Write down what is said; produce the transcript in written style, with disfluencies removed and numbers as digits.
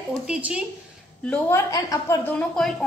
OTG lower and upper दोनों coil.